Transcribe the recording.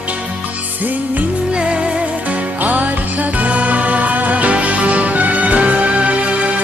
Seninle arkadaş.